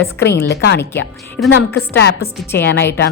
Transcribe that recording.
സ്ക്രീനിൽ കാണിക്കാം. ഇത് നമുക്ക് സ്ട്രാപ്പ് സ്റ്റിച്ച് ചെയ്യാനായിട്ടാണ്.